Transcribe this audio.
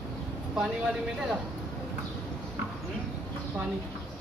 पानी वानी मिलेगा? पानी।